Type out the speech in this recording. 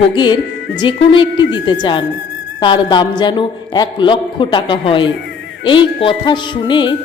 ভোগের যে কোনো একটি দিতে চান, তার দাম যেন 1 লক্ষ টাকা হয়। এই কথা শুনে।